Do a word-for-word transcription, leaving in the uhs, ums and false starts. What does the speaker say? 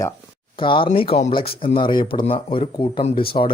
Carney complex എന്നറിയപ്പെടുന്ന ഒരു കൂട്ടം ഡിസോർഡേഴ്സ്.